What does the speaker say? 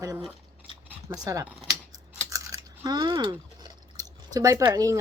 Masarap. Si Viper, ang ingay.